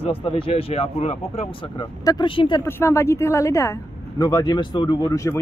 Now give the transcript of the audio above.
Zastavit, že já půjdu na popravu, sakra. Tak proč vám vadí tyhle lidé? No vadí mi z toho důvodu, že oni